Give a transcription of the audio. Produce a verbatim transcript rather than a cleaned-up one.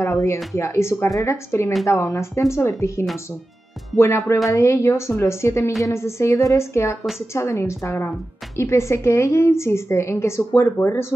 A la audiencia y su carrera experimentaba un ascenso vertiginoso. Buena prueba de ello son los siete millones de seguidores que ha cosechado en Instagram. Y pese que ella insiste en que su cuerpo es resultado